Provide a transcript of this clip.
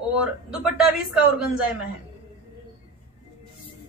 और दुपट्टा भी इसका ऑर्गेन्जा में है।